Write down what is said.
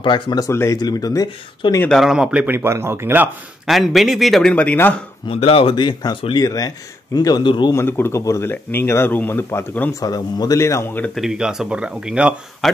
அப்ராக்சிமேட்டாக சொல்ல age limit வந்து. ஸோ நீங்கள் தாராளமாக அப்ளை பண்ணி பாருங்கள், ஓகேங்களா? அண்ட் பெனிஃபிட் அப்படின்னு பார்த்தீங்கன்னா முதலாவது நான் சொல்லிடுறேன், இங்கே வந்து ரூம் வந்து கொடுக்க போகிறதில்ல, நீங்கள் தான் ரூம் வந்து பார்த்துக்கணும். ஸோ அதை முதலே நான் உங்ககிட்ட தெரிவிக்க ஆசைப்பட்றேன், ஓகேங்களா?